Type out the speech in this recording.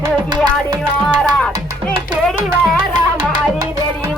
தூக்கி ஆடி வாரா, நீ தேடி வாரா மாறி தேடி.